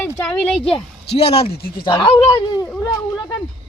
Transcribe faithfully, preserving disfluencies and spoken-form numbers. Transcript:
ચાવી લઈ ગયા. ચિયા ના દીધી તે ચાવી? આ ઉલા ઉલા ઉલા કન.